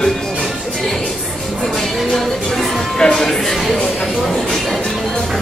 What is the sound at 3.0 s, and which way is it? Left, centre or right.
Speech, centre.